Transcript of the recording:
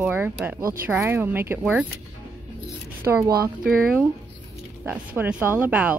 But we'll try, we'll make it work. Store walkthrough. That's what it's all about.